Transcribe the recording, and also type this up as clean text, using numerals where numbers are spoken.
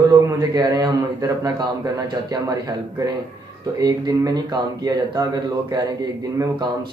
जो लोग मुझे कह रहे हैं हम इधर अपना काम करना चाहते हैं, हमारी हेल्प करें, तो एक दिन में नहीं काम किया जाता। अगर लोग कह रहे हैं कि एक दिन में वो काम।